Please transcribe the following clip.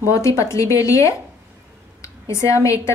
बहुत ही पतली बेली है। इसे हम एक तरफ।